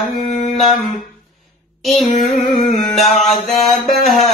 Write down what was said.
جهنم إن عذابها.